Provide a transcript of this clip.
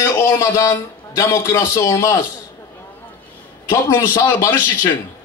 Olmadan demokrasi olmaz. Toplumsal barış için.